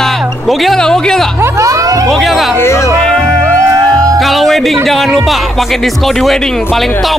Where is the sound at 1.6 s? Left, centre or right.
Right.